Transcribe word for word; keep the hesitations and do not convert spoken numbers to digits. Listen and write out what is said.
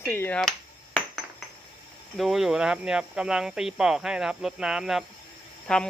สี่นะครับ ดูอยู่นะครับเนี่ยครับกำลังตีปอกให้นะครับรดน้ำนะครับ ทำ